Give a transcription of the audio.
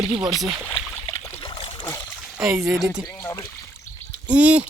কি পড়ছে? এই যে ই।